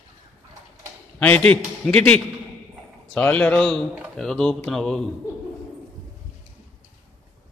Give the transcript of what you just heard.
ఇటీ ఇంకిటి చాలేరు, తెగ దూపుతున్నావు.